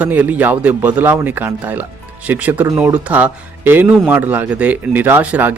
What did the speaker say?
ವರ್ತನೆಯಲ್ಲಿ ಯಾವುದೇ ಬದಲಾವಣೆ ಕಾಣ್ತಾ ಇಲ್ಲ. ಶಿಕ್ಷಕರು ನೋಡುತ್ತಾ ಏನೂ ಮಾಡಲಾಗದೆ ನಿರಾಶರಾಗಿ.